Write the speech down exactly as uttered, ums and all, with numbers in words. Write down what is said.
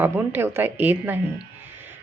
दाबून ठेवता येत नाही.